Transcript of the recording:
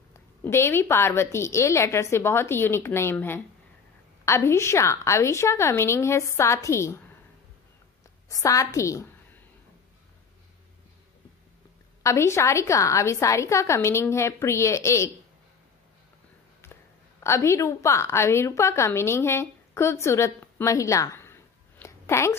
Devi Parvati, a letter से बहुत ही unique name है। अभिषा, अभिषा का मीनिंग है साथी, साथी। अभिसारिका, अभिसारिका का मीनिंग है प्रिय एक। अभिरूपा, अभिरूपा का मीनिंग है खूबसूरत महिला। Thanks.